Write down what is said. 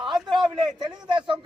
ஆந்திராவிலே Telugu Desam.